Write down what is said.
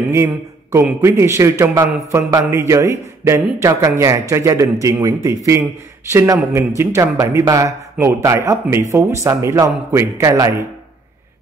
Nghiêm cùng quý ni sư trong băng phân ban ni giới đến trao căn nhà cho gia đình chị Nguyễn Thị Phiên, sinh năm 1973, ngụ tại ấp Mỹ Phú, xã Mỹ Long, huyện Cai Lậy.